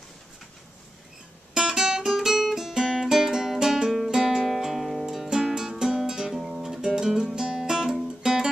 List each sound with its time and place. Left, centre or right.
1.5 s music: centre